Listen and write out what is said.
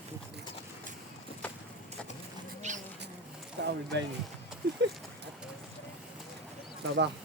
দাদা।